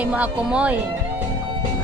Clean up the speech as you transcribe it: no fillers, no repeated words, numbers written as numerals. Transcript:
Mo ako, Moy.